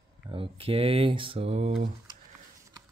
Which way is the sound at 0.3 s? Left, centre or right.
Right.